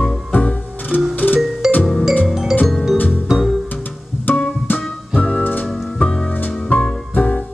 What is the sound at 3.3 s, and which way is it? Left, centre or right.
Music, centre.